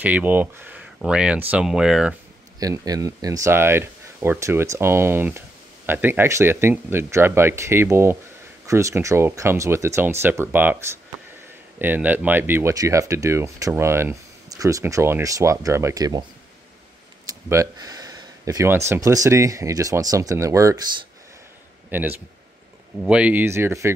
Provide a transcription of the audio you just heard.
Cable ran somewhere inside or to its own. I think the Driveby cable cruise control comes with its own separate box, and that might be what you have to do to run cruise control on your swap drive-by cable. But if you want simplicity and you just want something that works and is way easier to figure